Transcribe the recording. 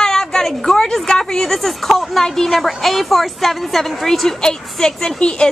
I've got a gorgeous guy for you. This is Colton, ID number A4773286, and he is